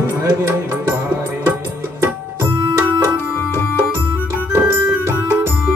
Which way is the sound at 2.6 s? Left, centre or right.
Right.